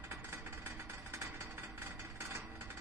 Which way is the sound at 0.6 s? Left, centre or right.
Right.